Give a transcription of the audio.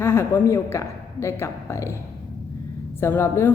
ถ้าหากว่ามีโอกาสได้กลับไป สำหรับเรื่อง